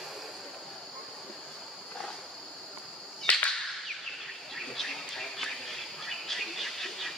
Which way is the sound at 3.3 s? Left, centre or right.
Left.